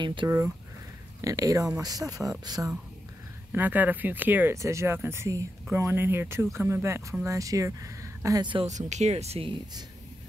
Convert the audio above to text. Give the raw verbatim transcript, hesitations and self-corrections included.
Came through and ate all my stuff up. So, and I got a few carrots, as y'all can see, growing in here too, coming back from last year. I had sowed some carrot seeds.